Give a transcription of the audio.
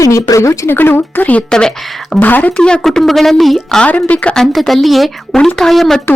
ಪ್ರಯೋಜನಗಳು ದೊರೆಯುತ್ತವೆ. ಭಾರತೀಯ ಕುಟುಂಬಗಳಲ್ಲಿ ಆರಂಭಿಕ ಹಂತದಲ್ಲಿಯೇ ಉಳಿತಾಯ ಮತ್ತು